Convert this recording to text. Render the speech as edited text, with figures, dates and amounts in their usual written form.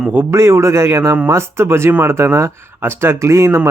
ಹುಬ್ಳಿ ಹುಡುಗಾಗ್ಯಾನ, ಮಸ್ತ್ ಬಜ್ಜಿ ಮಾಡ್ತಾನ, ಅಷ್ಟ ಕ್ಲೀನ್.